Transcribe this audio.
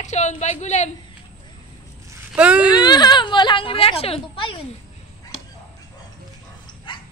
Reaction by Gulem. Boom! Walang reaction. Pa yun.